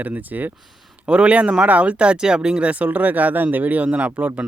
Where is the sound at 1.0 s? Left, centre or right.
Right.